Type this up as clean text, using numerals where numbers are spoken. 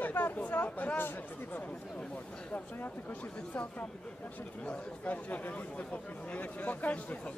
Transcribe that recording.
Bardzo. Dobrze, ja tylko się wycofam. Pokażcie, że listę podpisujecie. Pokażcie.